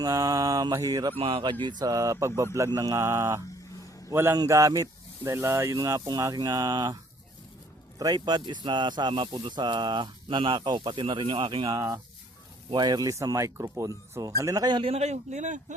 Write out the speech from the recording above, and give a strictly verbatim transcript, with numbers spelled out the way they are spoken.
Uh, mahirap mga kajuit sa pagbablog ng ah, walang gamit dahil ah, yun nga pong aking ah, tripod is nasama po doon sa nanakaw, pati na rin yung aking ah, wireless na microphone. So halina kayo, halina kayo, halina.